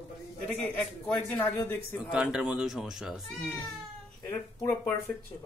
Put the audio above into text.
এটা কি কয়েকদিন আগেও দেখছি। কানটার মধ্যেও সমস্যা আছে। এটা পুরো পারফেক্ট ছিল।